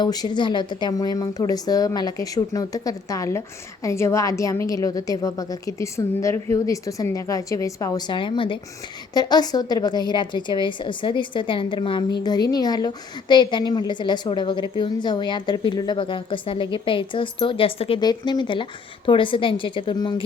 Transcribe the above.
उशीर झाला होता, त्यामुळे मग थोडंसं मला काही शूट नव्हतं करता आलं. आणि जेव्हा आधी आम्ही गेलो होतो तेव्हा बघा किती सुंदर व्ह्यू दिसतो संध्याकाळच्या वेळेस पावसाळ्यामध्ये. तर असो, तर बघा हे रात्रीच्या वेळेस असं दिसतं. त्यानंतर मग आम्ही घरी निघालो, तर येताना म्हटलं चला सोडा वगैरे पिऊन जाऊया. तर पिलूला बघा कसा लगे प्यायचं असतो, जास्त काही देत नाही मी त्याला, थोडंसं त्यांच्या ह्याच्यातून मग.